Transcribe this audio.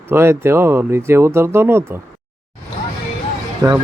તોય તેઓ નીચે ઉતરતો નહોતો.